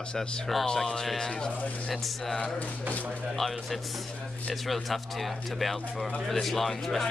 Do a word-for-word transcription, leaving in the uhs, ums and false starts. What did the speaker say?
Process for oh, second straight yeah. season. It's uh, obviously it's it's really tough to, to be out for, for this long, especially.